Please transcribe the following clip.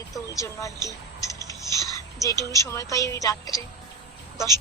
তো ওই জন্য আর কি যেটুকু সময় পাই ওই রাত্রে 10।